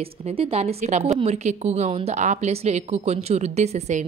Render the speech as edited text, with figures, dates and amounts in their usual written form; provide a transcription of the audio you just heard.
చేసుకునేది. దాన్ని స్క్రబ్ మురికి ఎక్కువగా ఉందో ఆ ప్లేస్లో ఎక్కువ కొంచెం రుద్దేసేసేయండి.